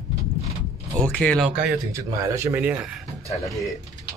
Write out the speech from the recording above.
โอเคเราใกล้จะถึงจุดหมายแล้วใช่ไหมเนี่ย ใช่แล้วพี่